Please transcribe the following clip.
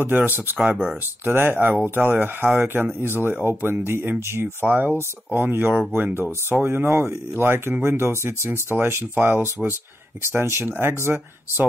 Dear subscribers, today I will tell you how you can easily open DMG files on your Windows. So you know, like in Windows, it's installation files with extension exe. So